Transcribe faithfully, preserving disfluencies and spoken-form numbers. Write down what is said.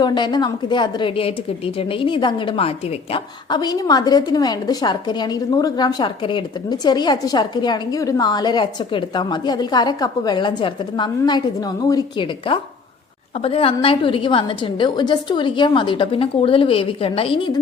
കൊണ്ട് തന്നെ നമുക്കിത് അത് റെഡി ആയിട്ട് കിട്ടിയിട്ടുണ്ട്. ഇനി ഇതങ്ങോട്ട് മാറ്റി വെക്കാം. അപ്പോൾ ഇനി മധുരത്തിന് വേണ്ടത് ശർക്കരയാണ്. ഇരുന്നൂറ് ഗ്രാം ശർക്കര എടുത്തിട്ടുണ്ട്. ചെറിയ അച്ച് ശർക്കരയാണെങ്കിൽ ഒരു നാലര അച്ചൊക്കെ എടുത്താൽ മതി. അതിൽ അര കപ്പ് വെള്ളം ചേർത്തിട്ട് നന്നായിട്ട് ഇതിനൊന്ന് ഉരുക്കിയെടുക്കുക. അപ്പോൾ ഇത് നന്നായിട്ട് ഉരുകി വന്നിട്ടുണ്ട്. ജസ്റ്റ് ഉരുക്കിയാൽ മതി കേട്ടോ, പിന്നെ കൂടുതൽ വേവിക്കണ്ട. ഇനി ഇത്.